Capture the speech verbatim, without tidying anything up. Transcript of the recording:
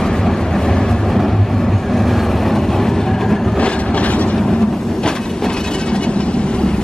(no speech)